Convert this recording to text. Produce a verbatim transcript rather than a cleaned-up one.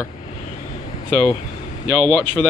So y'all watch for that.